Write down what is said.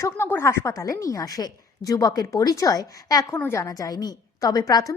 অশোকনগর হাসপাতালে নিয়ে আসে। যুবকের পরিচয় এখনও জানা যায়নি, তবে প্রাথমিক।